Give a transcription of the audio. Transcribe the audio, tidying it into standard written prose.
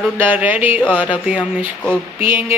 Falooda ready और अभी हम इसको पियेंगे।